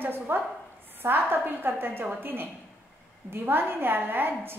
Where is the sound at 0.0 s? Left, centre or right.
Right.